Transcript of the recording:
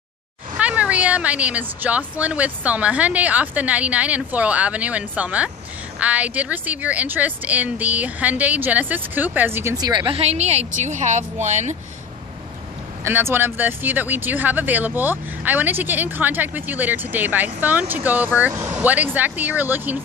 Hi Maria, my name is Jocelyn with Selma Hyundai off the 99 and Floral Avenue in Selma. I did receive your interest in the Hyundai Genesis Coupe. As you can see right behind me, I do have one, and that's one of the few that we do have available. I wanted to get in contact with you later today by phone to go over what exactly you were looking